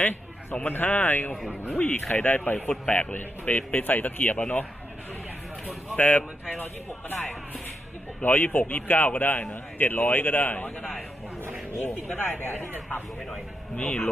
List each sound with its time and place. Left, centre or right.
0.7 s a man's voice: left
6.0 s a man's voice: left
8.2 s a man's voice: left
12.1 s a man's voice: left
13.7 s a man's voice: left